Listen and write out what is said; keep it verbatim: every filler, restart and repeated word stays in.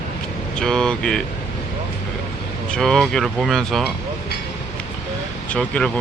저기 저기를 보면서 저기를.